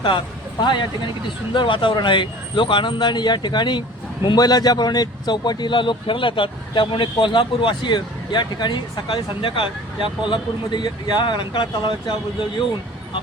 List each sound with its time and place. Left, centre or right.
0.6 s speech: left
1.5 s speech: left
4.4 s speech: left